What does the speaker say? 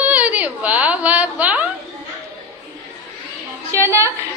अरे वाह वाह वाह, सोना।